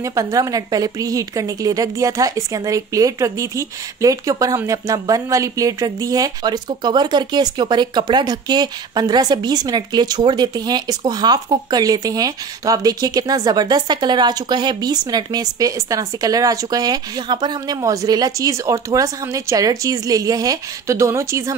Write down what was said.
हमने 15 मिनट पहले pre heat करने के लिए रख दिया था। इसके अंदर एक प्लेट रख दी थी, प्लेट के ऊपर हमने अपना बन वाली प्लेट रख दी है और इसको कवर करके इसके ऊपर एक कपड़ा ढक के 15 से 20 मिनट के लिए छोड़ देते हैं। इसको हाफ कुक कर लेते हैं। तो आप देखिए कितना ज़बरदस्त सा कलर आ चुका है। 20 मिनट में इस पर इस तरह से कलर आ चुका है। यहाँ पर हमने मोज़रेला चीज़ और थोड़ा सा हमने चेडर चीज़ ले लिया है, तो दोनों चीज़ हम